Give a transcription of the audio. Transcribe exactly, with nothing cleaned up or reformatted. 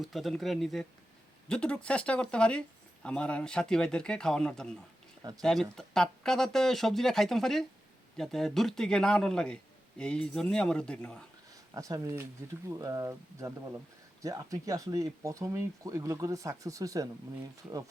উৎপাদন করে নিজে যতটুকু চেষ্টা করতে পারি আমার সাথী ভাইদেরকে খাওয়ানোর জন্য। আচ্ছা, তাই আমি টাটকা যাতে সবজিটা খাইতে পারি, যাতে দূর থেকে না আনন্দ লাগে, এই জন্যই আমার উদ্যোগ নেওয়া। আচ্ছা, আমি যেটুকু আহ, জানতে পারলাম যে আপনি কি আসলে এই প্রথমেই কো- এগুলো করে সাকসেস হয়েছেন, মানে?